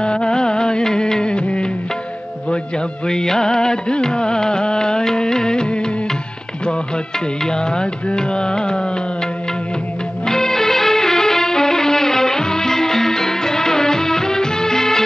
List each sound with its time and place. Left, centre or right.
0.0 s music: left
3.1 s music: left
7.7 s music: left
10.2 s music: centre